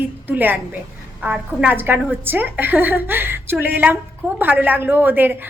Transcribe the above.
তুলে আনবে। আর খুব নাচ গান হচ্ছে। চলে এলাম, খুব ভালো লাগলো ওদের।